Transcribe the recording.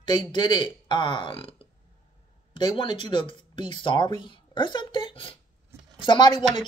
They did it. They wanted you to be sorry or something. Somebody wanted